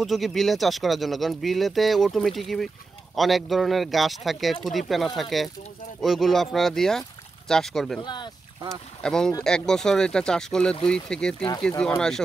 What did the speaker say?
উপযোগী বিলে চাষ করার জন্য, কারণ বিলেতে অটোমেটিকই অনেক ধরনের গাছ থাকে, খুদি পেনা থাকে, ওইগুলো আপনারা দিয়া চাষ করবেন। এবং এক বছর এটা চাষ করলে 2 থেকে 3 কেজি অনায়াসে।